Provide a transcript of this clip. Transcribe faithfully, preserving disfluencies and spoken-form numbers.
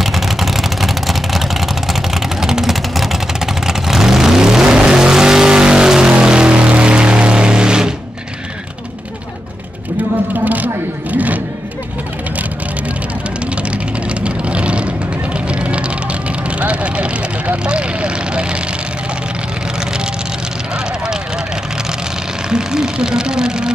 У него даже тормоза есть, видели? Частичка, которая